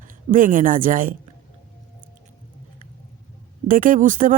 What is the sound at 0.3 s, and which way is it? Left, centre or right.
Speech, right.